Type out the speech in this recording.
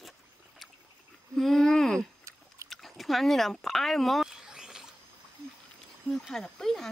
ឆ្ងាញ់នេះឡើងផ្អែមហ្មងមានផ្លែតែពីរណា។